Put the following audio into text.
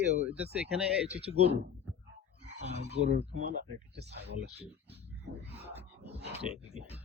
এটা হচ্ছে এখানে এটা হচ্ছে গরু, গরুর খামার, আর এটা হচ্ছে ছাগলের। এদিকে।